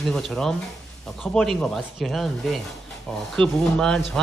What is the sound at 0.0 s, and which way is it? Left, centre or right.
Speech, centre.